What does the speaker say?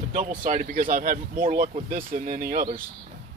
Double-sided because I've had more luck with this than any others.